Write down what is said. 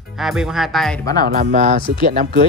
Hai bên có hai tay để bắt đầu làm sự kiện đám cưới.